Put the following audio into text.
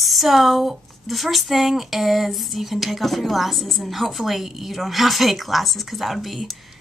So the first thing is you can take off your glasses, and hopefully you don't have fake glasses because that would be